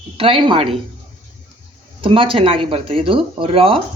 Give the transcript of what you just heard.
Try ಮಾಡಿ, ತುಂಬ ಚೆನ್ನಾಗಿ ಬರ್ತದೆ ಇದು. ರಾ.